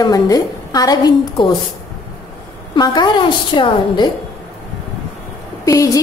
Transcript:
வந்து அரவிந்த் கோஸ். மகாராஷ்டிரா வந்து பிஜி.